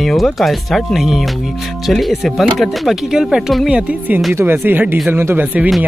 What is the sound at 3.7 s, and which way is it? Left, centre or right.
Speech, right.